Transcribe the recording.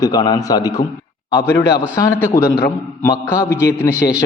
കാണാൻ സാധിക്കും. അവരുടെ അവസാനത്തെ കുതന്ത്രം മക്ക വിജയത്തിന് ശേഷം.